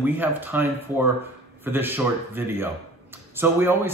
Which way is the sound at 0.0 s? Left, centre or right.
Centre.